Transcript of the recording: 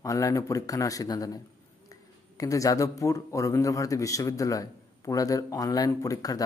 অনলাইনে পরীক্ষা নেওয়ার সিদ্ধান্ত নেয়। কিন্তু যাদবপুর ও রবীন্দ্রভারতী বিশ্ববিদ্যালয় পড়ুয়াদের অনলাইন পরীক্ষার।